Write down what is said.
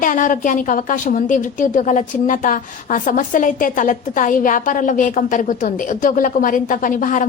అనారోగ్యానికి అవకాశం ఉంది. వృత్తి ఉద్యోగాల చిన్న సమస్యలైతే తలెత్తుతాయి. వ్యాపారాల వేగం పెరుగుతుంది. ఉద్యోగులకు మరింత పనిభారం.